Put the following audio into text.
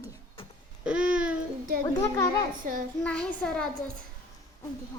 उद्या करा. सर. नाही सर, आजच. उद्या.